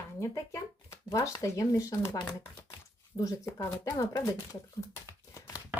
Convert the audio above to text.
Таке: ваш таємний шанувальник. Дуже цікава тема, правда, дівчатка?